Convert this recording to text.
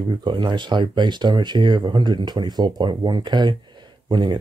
We've got a nice high base damage here of 124.1k, running at